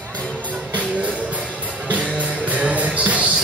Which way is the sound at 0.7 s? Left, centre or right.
Right.